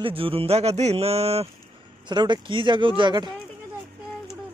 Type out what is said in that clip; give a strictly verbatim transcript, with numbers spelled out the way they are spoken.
ଜୁରୁନ୍ଦା ଗାଦି ନା ସେଟା ଗୋଟେ କି ଜାଗା ଜାଗାଟା?